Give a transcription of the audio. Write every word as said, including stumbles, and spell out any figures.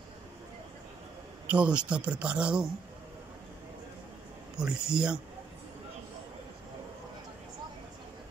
Todo está preparado. Policía.